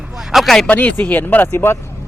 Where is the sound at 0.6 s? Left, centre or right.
Left.